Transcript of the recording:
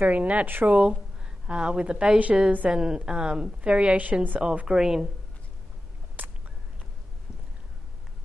Very natural, with the beiges and variations of green.